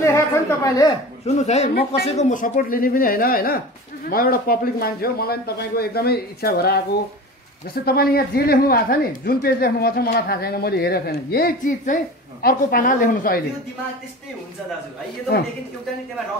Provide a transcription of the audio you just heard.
लेखाएको छ नि तपाईँले, सुन्नुहोस् है, म कसैको म सपोर्ट लिने पनि होइन, होइन, म एउटा पब्लिक मान्छे हो, मलाई पनि तपाईँको एकदमै इच्छा भएर आएको। जस्तै तपाईँले यहाँ जे लेख्नु भएको छ नि, जुन पेज लेख्नु भएको छ मलाई थाहा छैन, मैले हेरेको छैन, यही चिज चाहिँ अर्को पाना लेख्नु छ अहिले। त्यो दिमाग त्यस्तै हुन्छ दाजु है, यो त लेकिन एउटा नि त्यसमा।